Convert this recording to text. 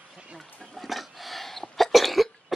Thật này.